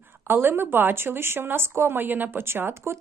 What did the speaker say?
Але ми бачили, що в нас кома є на початку.